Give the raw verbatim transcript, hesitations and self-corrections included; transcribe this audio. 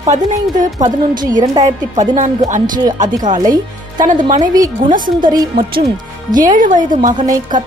பதினைந்து பதினொன்று இரண்டாயிரத்தி பதினான்கு அன்று அதிகாலை தனது மனைவி குணசுந்தரி மற்றும் ஏழு வயது மகனை.